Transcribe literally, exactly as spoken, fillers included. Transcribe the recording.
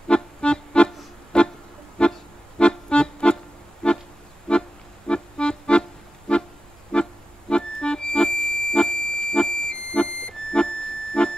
(no speech)